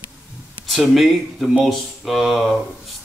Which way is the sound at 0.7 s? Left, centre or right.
Centre.